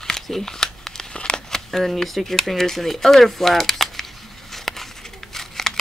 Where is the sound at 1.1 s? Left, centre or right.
Centre.